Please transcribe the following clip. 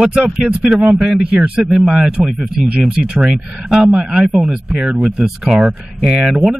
What's up, kids? Peter Von Panda here, sitting in my 2015 GMC Terrain. My iPhone is paired with this car, and one of